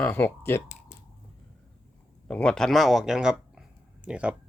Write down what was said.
567งวดถัดมาออกยังครับ นี่ครับ